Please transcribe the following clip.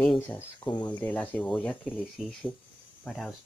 Inmensas, como el de la cebolla que les hice para